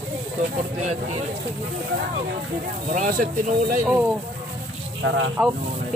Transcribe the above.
240 la kilo. Marasa tinola ini. Oo. Tara. Aw,